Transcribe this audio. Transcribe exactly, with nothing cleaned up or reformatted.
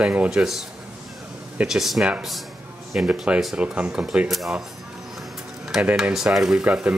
Thing will just, it just snaps into place. It'll come completely off. And then inside we've got the